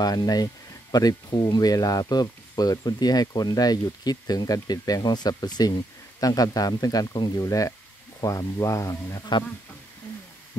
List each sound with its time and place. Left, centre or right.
0.0 s speech: left